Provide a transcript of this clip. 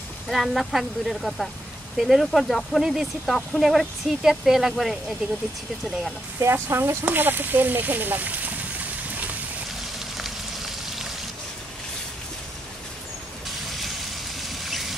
রান্না থাক দূরের কথা, তেলের উপর যখনই দিছি তখনই একবারে ছিটে তেল একবারে এদিক ওদিক ছিটে চলে গেল। দেওয়ার সঙ্গে সঙ্গে আবার তেল মেখে নিলাম।